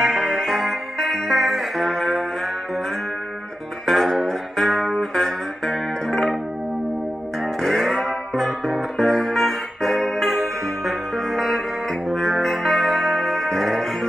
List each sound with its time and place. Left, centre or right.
0.0 s music: centre
3.8 s music: centre
7.6 s music: centre